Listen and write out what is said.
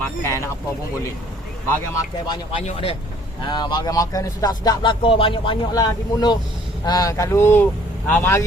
Makan nak apa pun boleh. Bagi makan banyak-banyak deh. Ha, bagi makan ni sedap-sedap belaka, banyak-banyak lah di mulut. Ha, kalau mari.